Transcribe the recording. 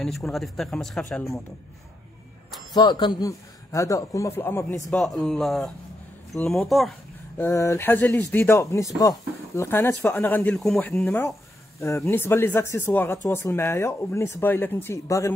يعني تكون غادي في الطريق ما تخافش على الموتور. فكنظن هذا كل ما في الأمر بالنسبة للموتور. الحاجة اللي جديدة بالنسبة للقناة، فأنا غندير لكم واحد النمرة بالنسبة les accessoires غتواصل معايا، وبالنسبة الا كنتي باغي.